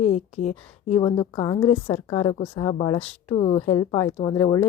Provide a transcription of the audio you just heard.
ಏಕೆ ಈ ಒಂದು ಕಾಂಗ್ರೆಸ್ ಸರ್ಕಾರಕ್ಕೂ ಸಹ ಭಾಳಷ್ಟು ಹೆಲ್ಪ್ ಆಯಿತು. ಅಂದರೆ ಒಳ್ಳೆಯ.